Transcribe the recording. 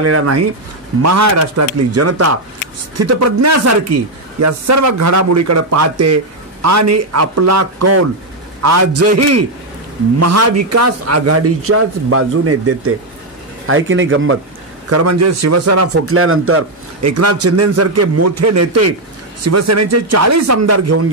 आलेला नाही. महाराष्ट्रातली जनता स्थितप्रज्ञासारखी या सर्व घडामोडीकडे पाहते आणि आपला कौल आजही महाविकास आघाडीच्याच बाजूने देते. आहे की नाही गंमत? खरं म्हणजे शिवसेना फुटल्यानंतर एकनाथ शिंदेसारखे मोठे नेते शिवसेनेचे 40 आमदार घेऊन.